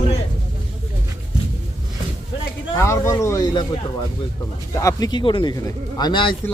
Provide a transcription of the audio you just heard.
আর বলো, এইলা কইতে পারবো, আমি কইতাম না। তা আপনি কি করেন এখানে? আমি আইছিলাম।